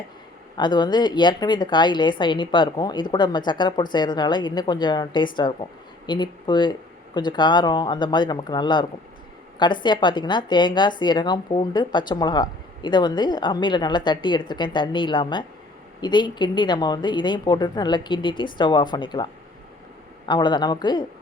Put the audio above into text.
அது வந்து ஏற்கனவே இந்த காய் லேசாக இனிப்பாக இருக்கும். இது கூட நம்ம சர்க்கரை போட்டு செய்கிறதுனால இன்னும் கொஞ்சம் டேஸ்ட்டாக இருக்கும். இனிப்பு கொஞ்சம் காரம் அந்த மாதிரி நமக்கு நல்லாயிருக்கும். கடைசியாக பார்த்திங்கன்னா தேங்காய், சீரகம், பூண்டு, பச்சை மிளகா இதை வந்து அம்மியில் நல்லா தட்டி எடுத்துருக்கேன், தண்ணி இல்லாமல். இதையும் கிண்டி நம்ம வந்து இதையும் போட்டுட்டு நல்லா கிண்டிட்டு ஸ்டவ் ஆஃப் பண்ணிக்கலாம். அவ்வளோதான் நமக்கு.